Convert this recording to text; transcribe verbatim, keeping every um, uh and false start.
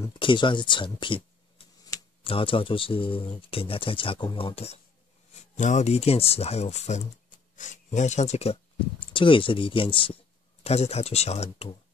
可以算是成品。然后这种就是给人家再加工用的。然后锂电池还有分，你看像这个，这个也是锂电池，但是它就小很多。